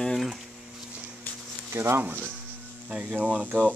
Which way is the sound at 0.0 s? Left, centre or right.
Centre.